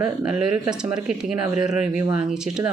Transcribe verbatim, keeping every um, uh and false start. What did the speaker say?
നല്ലൊരു കസ്റ്റമർ കിട്ടിയെങ്കിൽ അവർ റിവ്യൂ വാങ്ങിച്ചിട്ട്.